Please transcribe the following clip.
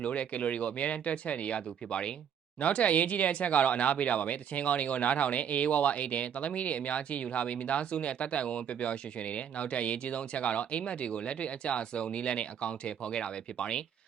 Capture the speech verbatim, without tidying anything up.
လိုတဲ့ကယ်လိုရီကိုအမြဲတမ်းတွက်ချက်နေရသူဖြစ်ပါတယ်။နောက်ထပ်အရေးကြီးတဲ့အချက်ကတော့အနားပေးတာပါပဲ။သီချင်းကောင်းတွေကိုနားထောင်နေအေးအေးဝဝအိပ်တယ်။သားသမီးတွေအများကြီးယူထားပြီးမိသားစုနဲ့တတ်တတ်ဝန်းပျော်ပျော်ရွှင်ရွှင်နေတယ်။နောက်ထပ်အရေးကြီးဆုံးအချက်ကတော့အိပ်မက်တွေကိုလက်တွေ့အကျဆုံးနည်းလမ်းနဲ့အကောင်အထည်ဖော်ခဲ့တာပဲဖြစ်ပါတယ်။